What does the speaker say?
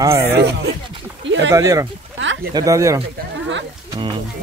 Ah, ¿verdad? ¿Ya te dieron? ¿Ah? ¿Ya te dieron? Ajá.